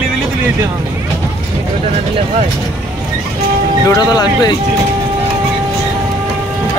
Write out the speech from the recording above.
ভিডিওটা না নিলে হয়, ভিডিওটা তো লাগবেই।